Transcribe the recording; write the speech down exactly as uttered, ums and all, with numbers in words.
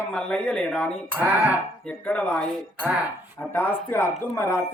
మల్లయ్య లేడా అని ఎక్కడ వాయి హఠాత్తుగా అద్దుమ్మ రాత్రి.